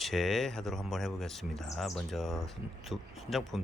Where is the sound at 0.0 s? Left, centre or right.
Centre.